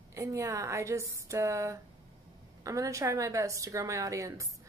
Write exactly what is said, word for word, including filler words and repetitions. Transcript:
And yeah, I just, uh, I'm gonna try my best to grow my audience.